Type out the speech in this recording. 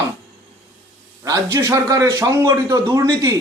রাজ্য সরকারের সংগঠিত দুর্নীতি।